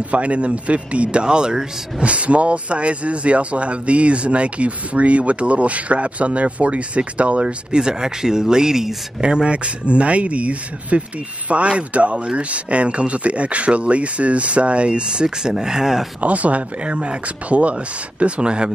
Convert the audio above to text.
Finding them $50. Small sizes, they also have these Nike Free with the little straps on there, $46. These are actually ladies. Air Max 90s, $55, and comes with the extra laces, size 6.5. Also have Air Max Plus. This one I haven't